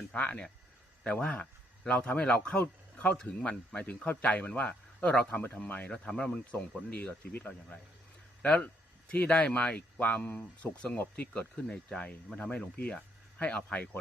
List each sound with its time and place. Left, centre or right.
0.1 s a man's voice: centre
2.6 s a sound: left
3.8 s speech: left
5.9 s speech: centre
11.7 s a man's voice: centre